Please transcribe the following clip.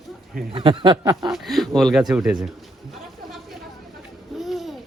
ওল গাছে উঠেছে।